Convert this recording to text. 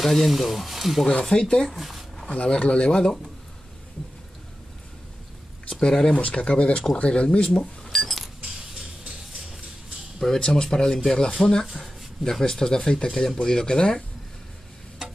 Cayendo un poco de aceite al haberlo elevado. Esperaremos que acabe de escurrir el mismo. Aprovechamos para limpiar la zona de restos de aceite que hayan podido quedar.